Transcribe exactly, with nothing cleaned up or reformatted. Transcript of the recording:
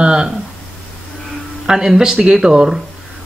An investigator.